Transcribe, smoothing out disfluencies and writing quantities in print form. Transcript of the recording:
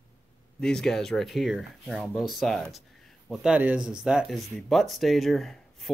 These guys right here, they're on both sides. What that is, is that is the butt stager.